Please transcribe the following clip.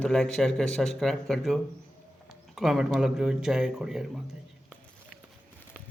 તો like, share કે subscribe કરજો. કોમેન્ટમાં લખજો જય ખોડિયાર માતાજી.